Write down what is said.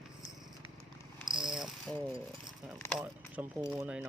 นี่ครับโอ้ครับก็ชมพูหน่